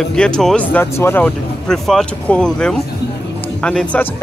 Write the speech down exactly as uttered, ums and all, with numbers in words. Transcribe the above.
Ghettos, that's what I would prefer to call them. And in such